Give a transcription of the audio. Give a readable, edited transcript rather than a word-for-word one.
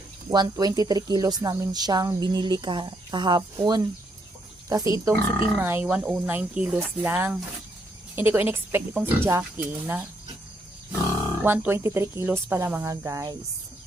123 kilos namin siyang binili kahapon. Kasi itong si Timay, 109 kilos lang. Hindi ko in-expect itong si Jackie na 123 kilos pala, mga guys.